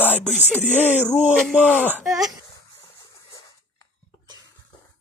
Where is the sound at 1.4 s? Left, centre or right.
Centre.